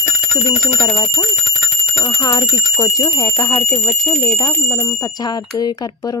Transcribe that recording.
చూపించిన తర్వాత హారతి ఇచ్చుకోవచ్చు. ఏకహారతి ఇవ్వచ్చు, లేదా మనం పచ్చహారతి కర్పూరం.